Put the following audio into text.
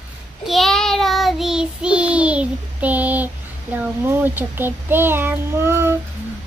Quiero decirte lo mucho que te amo.